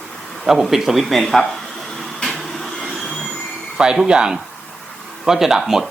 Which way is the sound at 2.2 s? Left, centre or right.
Centre.